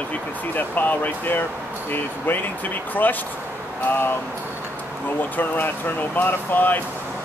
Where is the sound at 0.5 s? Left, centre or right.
Left.